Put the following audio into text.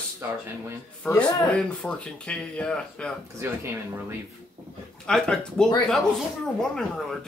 Start and win. First win for Kincaid, yeah. Because he only came in relief. Well, that was what we were wondering earlier.